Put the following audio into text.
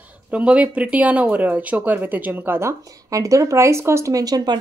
ரொம்பவே ப்ரிட்டியான ஒரு choker with jhumka தான். அண்ட் இதோட price cost mention.